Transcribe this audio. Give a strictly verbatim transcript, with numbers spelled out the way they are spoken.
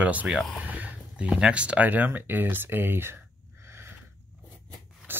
What else we got? The next item is a